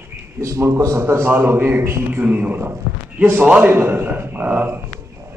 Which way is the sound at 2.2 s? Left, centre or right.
Right.